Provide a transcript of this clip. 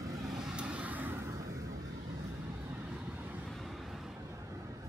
(no speech)